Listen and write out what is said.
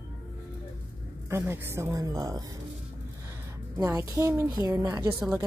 I'm like so in love. Now I came in here not just to look